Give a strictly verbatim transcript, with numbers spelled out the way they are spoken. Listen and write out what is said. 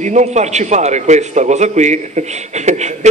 Di non farci fare questa cosa qui.